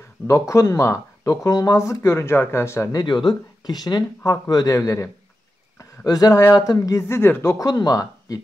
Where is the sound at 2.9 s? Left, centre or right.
Left.